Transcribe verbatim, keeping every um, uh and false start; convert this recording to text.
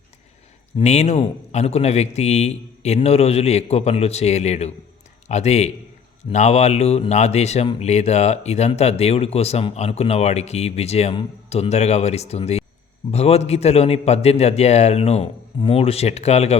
నేను అనుకున్న వ్యక్తి ఎన్నో రోజులు ఎక్కువ పనులు చేయలేడు. అదే నా వాళ్ళు, నా దేశం లేదా ఇదంతా దేవుడి కోసం అనుకున్న వాడికి విజయం తొందరగా వరిస్తుంది. భగవద్గీతలోని పద్దెనిమిది అధ్యాయాలను మూడు షట్కాలుగా.